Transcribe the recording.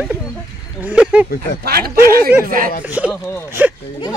பாட்டு பாட. ஓஹோ.